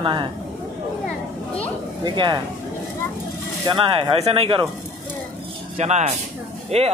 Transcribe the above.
है। ये क्या है? चना है। ऐसे नहीं करो, चना है। ए।